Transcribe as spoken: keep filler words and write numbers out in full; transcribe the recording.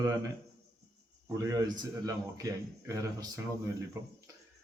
തന്നെ ഗുളിക കഴിച്ച് എല്ലാം ഓക്കെ ആയി. വേറെ പ്രശ്നങ്ങളൊന്നുമില്ല ഇപ്പം.